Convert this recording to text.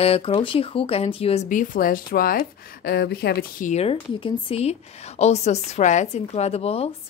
Crochet hook and USB flash drive. We have it here, you can see. Also threads, incredible.